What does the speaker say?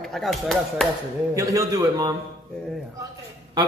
I got you, I got you, I got you. Yeah. He'll do it, Mom. Yeah. Okay.